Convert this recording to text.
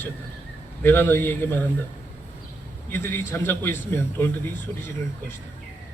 내가 너희에게 말한다. 이들이 잠자고 있으면 돌들이 소리지를 것이다.